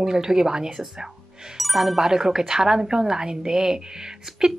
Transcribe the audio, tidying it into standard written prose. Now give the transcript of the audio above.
고민을 되게 많이 했었어요. 나는 말을 그렇게 잘하는 편은 아닌데.